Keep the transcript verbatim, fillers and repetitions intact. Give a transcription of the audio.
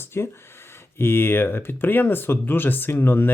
І підприємництво дуже сильно не.